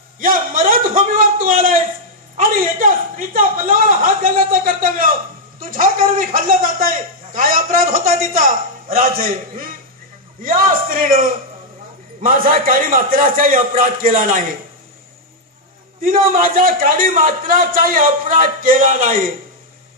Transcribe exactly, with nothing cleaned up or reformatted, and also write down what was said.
या मरद भूमीवर तू आलायस आणि एका स्त्रीच्या पल्लवाला हात घालण्याचं कर्तव्य तुझ्या करवी खाल्लं जात आहे. काय अपराध होता तिचा? राजे, या स्त्रीनं माझा काळी मात्राचाही अपराध केला नाही. तिनं माझ्या काळी मात्राचाही अपराध केला नाही.